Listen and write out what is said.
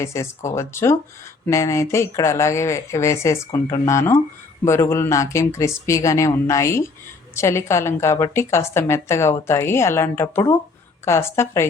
వేసేసుకోవచ్చు. నేనైతే ఇక్కడ అలాగే వేసేసుకుంటున్నాను. బొరుగులు నాకేం క్రిస్పీగానే ఉన్నాయి. చలికాలం కాబట్టి కాస్త మెత్తగా అవుతాయి. అలాంటప్పుడు కాస్త ఫ్రై.